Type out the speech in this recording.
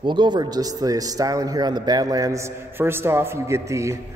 We'll go over just the styling here on the Badlands. First off, you get the